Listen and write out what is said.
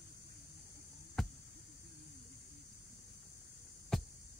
(no speech)